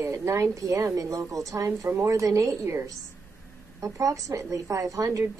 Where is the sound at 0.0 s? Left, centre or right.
Right.